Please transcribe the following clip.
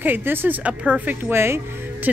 Okay, this is a perfect way to